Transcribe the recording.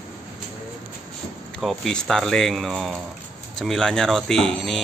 Kopi Starling, no. Cemilannya roti. Ini.